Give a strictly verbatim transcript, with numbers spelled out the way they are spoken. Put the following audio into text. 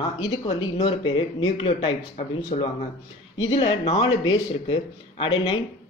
இதுக்கு வந்து இன்னொரு பேர் நியூக்ளியோடைட்ஸ் அப்படின்னு சொல்லுவாங்க. இதில் நாலு பேஸ் இருக்குது, அடெனைன்.